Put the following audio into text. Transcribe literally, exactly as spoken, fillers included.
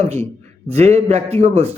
কি? যে ব্যক্তি।